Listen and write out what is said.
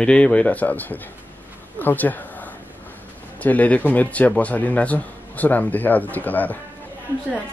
मिठै भइरहेछ आज फेरि। खाउ चिया। चिया ल्याइदिएको, मेरो चिया बसालिरहेको छु। कस्तो राम्रो देख्यो आज टिका लगाएर।